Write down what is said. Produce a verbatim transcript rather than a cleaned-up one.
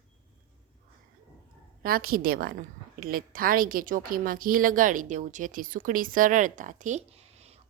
રાખી દેવાનું. એટલે થાળી કે ચોકીમાં ઘી લગાડી દેવું, જેથી સુખડી સરળતાથી.